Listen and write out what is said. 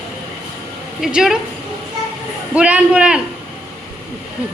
ఇటు చూడు, బురాన్ బురాన్.